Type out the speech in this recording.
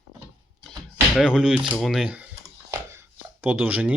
Регулюються вони по довжині.